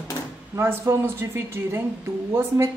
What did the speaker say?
Nós vamos dividir em duas metades.